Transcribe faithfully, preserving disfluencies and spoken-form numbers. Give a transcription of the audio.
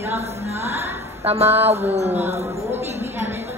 Tamawo.